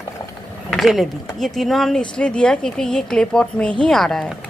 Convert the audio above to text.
जलेबी। ये तीनों हमने इसलिए दिया क्योंकि ये क्ले पॉट में ही आ रहा है।